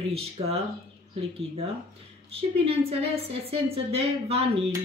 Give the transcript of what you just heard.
Frișcă lichidă și, bineînțeles, esență de vanilie.